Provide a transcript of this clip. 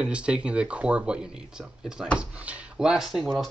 And just taking the core of what you need. So it's nice. Last thing, what else